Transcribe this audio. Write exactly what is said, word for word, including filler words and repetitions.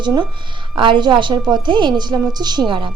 জন্য। আর এই যে আসার পথে এনেছিলাম হচ্ছে সিঙ্গারা।